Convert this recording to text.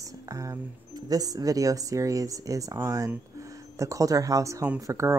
This video series is on the Coulter House Home for Girls.